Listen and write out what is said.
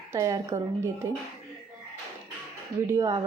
तयार करून घेते. व्हिडिओ आवड.